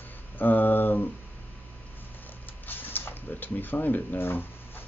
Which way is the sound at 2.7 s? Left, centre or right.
Left.